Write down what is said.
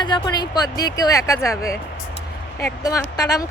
যখন এই পথ দিয়ে কেউ একা যাবে, একদম আত্মারাম।